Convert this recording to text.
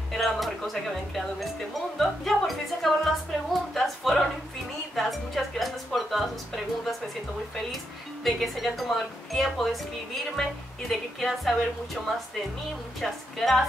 Era la mejor cosa que habían creado en este mundo. Ya por fin se acabaron las preguntas, fueron infinitas. Muchas gracias por todas sus preguntas, me siento muy feliz de que se hayan tomado el tiempo de escribirme y de que quieran saber mucho más de mí. Muchas gracias.